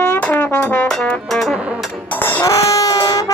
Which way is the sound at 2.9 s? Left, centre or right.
Left.